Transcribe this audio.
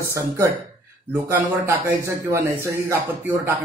संकट लोकांवर टाकायचं किंवा नैसर्गिक आपत्तीवर टाकण्याचं.